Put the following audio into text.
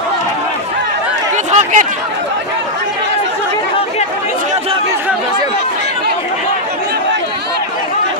के छ?